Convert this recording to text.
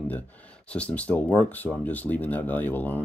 The system still works, so I'm just leaving that value alone.